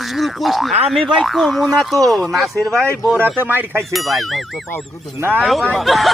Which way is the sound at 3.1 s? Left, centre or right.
Right.